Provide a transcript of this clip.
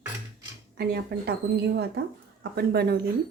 आणि आपण टाकून घेऊ आता आपण बनवलेली.